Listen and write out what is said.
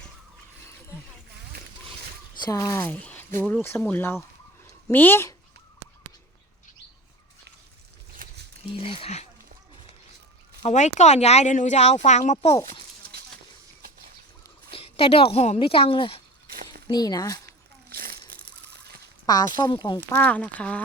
ใช่ ดูลูกสมุนเรา มี นี่เลยค่ะ เอาไว้ก่อนยาย เดี๋ยวหนูจะเอาฟางมาโปะ แต่ดอกหอมดีจังเลย นี่นะ ป่าส้มของป้านะคะ